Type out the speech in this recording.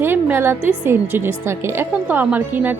Same মেলাতে same জিনিস থাকে। এখন তো আমার কিনার।